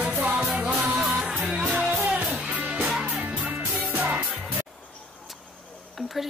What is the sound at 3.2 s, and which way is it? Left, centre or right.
Music, right.